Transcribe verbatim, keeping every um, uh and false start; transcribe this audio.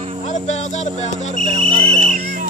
Out of bounds, out of bounds, out of bounds, out of bounds.